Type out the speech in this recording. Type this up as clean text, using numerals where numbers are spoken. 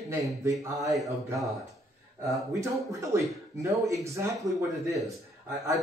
Nicknamed the Eye of God. We don't really know exactly what it is. I